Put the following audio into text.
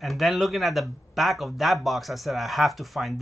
And then looking at the back of that box, I said, I have to find